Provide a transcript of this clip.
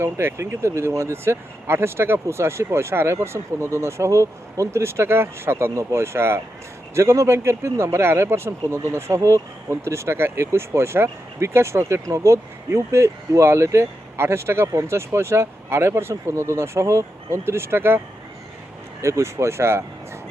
অ্যাকাউন্টে এক রিঙ্গিতের বিনিময়ে দিচ্ছে 28 টাকা 85 পয়সা, 2.5% প্রণোদনা সহ 29 টাকা 57 পয়সা। যে কোনো ব্যাংকের পিন নাম্বারে 2.5% প্রণোদনা সহ 29 টাকা 21 পয়সা। বিকাশ, রকেট, নগদ, ইউপে ওয়ালেটে 28 টাকা 50 পয়সা, 2.5% প্রণোদনা সহ 29 টাকা 21 পয়সা।